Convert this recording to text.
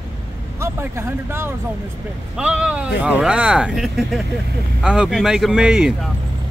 I'll make $100 on this picture. Oh, all right. I hope you make a million.